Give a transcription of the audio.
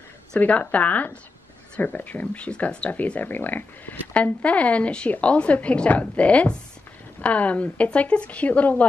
So we got that. It's her bedroom. She's got stuffies everywhere. And then she also picked out this. It's like this cute little